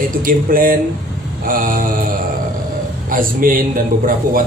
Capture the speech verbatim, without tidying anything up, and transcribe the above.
Itu game plan uh, Azmin dan beberapa.